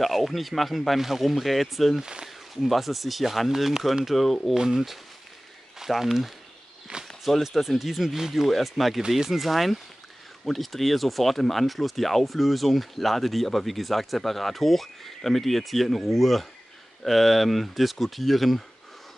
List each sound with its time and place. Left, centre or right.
0.0 s speech: centre
2.0 s speech: centre
2.2 s speech: centre
4.6 s speech: centre
6.9 s walk: right
7.4 s speech: centre